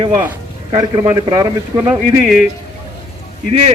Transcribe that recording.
సేవ కార్యక్రమాన్ని ప్రారంభించుకున్నాం. ఇదే.